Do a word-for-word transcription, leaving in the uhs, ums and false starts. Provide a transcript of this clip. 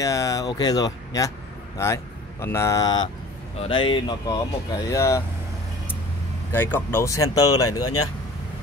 Ok rồi nhá. Đấy, còn à, ở đây nó có một cái cái cọc đấu center này nữa nhá.